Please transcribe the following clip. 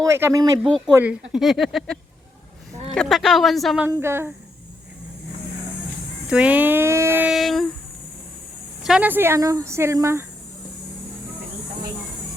Uwi kaming may bukol. Katakawan sa mangga. Twing. Sana si ano, Selma.